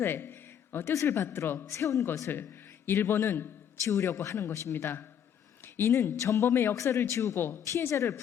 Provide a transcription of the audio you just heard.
뜻을 받들어 세운 것을 일본은 지우려고 하는 것입니다. 이는 전범의 역사를 지우고 피해자를